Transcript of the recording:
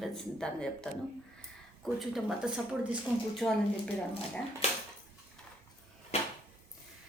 తను చెప్తాను. కూర్చుంటే మొత్తం సపోర్ట్ తీసుకొని కూర్చోవాలని చెప్పారు అనమాట.